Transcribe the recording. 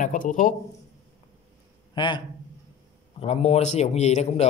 Có tủ thuốc ha, hoặc là mua để sử dụng gì đó cũng được.